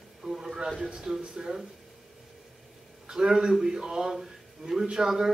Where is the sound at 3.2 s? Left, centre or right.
Centre.